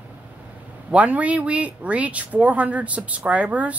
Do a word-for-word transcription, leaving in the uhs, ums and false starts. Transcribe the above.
When we, we reach four hundred subscribers,